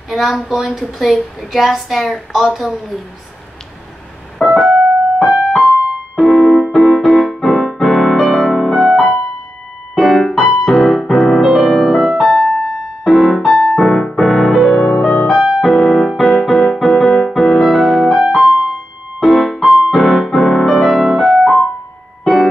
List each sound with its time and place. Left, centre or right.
0.1 s a woman's voice: centre
4.6 s keyboard: centre
6.7 s music: centre
12.3 s music: centre
15.0 s keyboard: centre
22.2 s music: centre